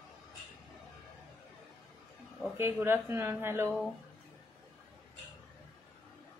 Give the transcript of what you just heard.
Okay, good afternoon. Hello.